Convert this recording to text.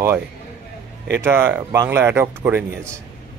হয়, এটা বাংলা অ্যাডপ্ট করে নিয়েছে।